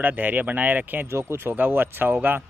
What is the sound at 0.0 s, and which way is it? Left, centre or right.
Speech, right.